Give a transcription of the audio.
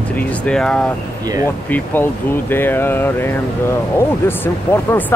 Trees there, what people do there, and all this important stuff.